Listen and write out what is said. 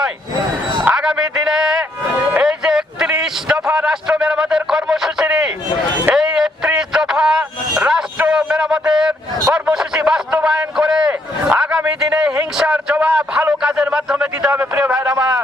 আগামী দিনে এই যে 31 দফা রাষ্ট্র মেরামতের কর্মসূচি, এই 31 দফা রাষ্ট্র মেরামতের কর্মসূচি বাস্তবায়ন করে আগামী দিনে হিংসার জবাব ভালো কাজের মাধ্যমে দিতে হবে। প্রিয় ভাইরা আমার।